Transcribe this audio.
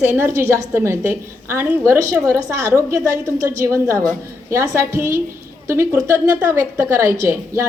Energy जास्त मिळते आणि वर्षभर असं आरोग्यदायी तुमचं जीवन जावं यासाठी तुम्ही कृतज्ञता व्यक्त करायचे. या.